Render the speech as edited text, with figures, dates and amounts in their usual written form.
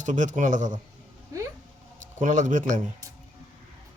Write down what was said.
तो भेट कोणालाच आता. कोणालाच भेट नाही मी.